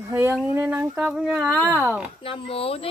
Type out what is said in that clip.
Yang ini nangkapnya. Namo.